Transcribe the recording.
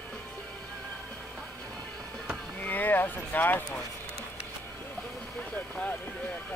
Yeah, that's a nice one.